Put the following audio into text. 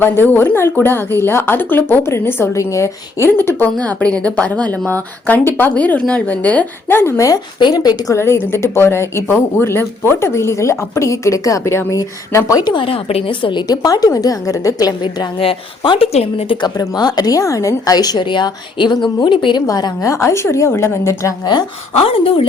வந்து ஒரு நாள் கூட ஆகையில அதுக்குள்ள போறேன்னு சொல்றீங்க, இருந்துட்டு போங்க அப்படின்னது. பரவாயில்லம்மா, கண்டிப்பா வேறொரு நாள் வந்து நான் நம்ம பேரும் பேட்டிக்குள்ளார இருந்துட்டு போறேன். இப்போ ஊர்ல போட்ட வேலைகள் அப்படியே கிடக்கு அபிராமி, நான் போயிட்டு வரேன் அப்படின்னு சொல்லிட்டு பாட்டி வந்து அங்கிருந்து கிளம்பிடுறாங்க. பாட்டி கிளம்பினதுக்கு அப்புறமா ரியா, ஆனந்த், ஐஸ்வர்யா இவங்க 3 பேரும் வராங்க. ஐஸ்வர்யா உள்ள வந்துடுறாங்க. ஆனந்தும் உள்ள.